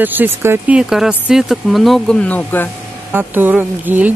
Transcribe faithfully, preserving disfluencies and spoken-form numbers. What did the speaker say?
шесть копеек, а расцветок много-много. Натур гель.